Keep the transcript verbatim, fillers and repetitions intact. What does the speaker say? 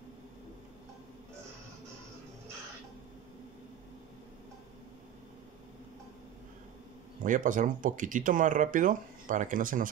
Voy a pasar un poquitito más rápido para que no se nos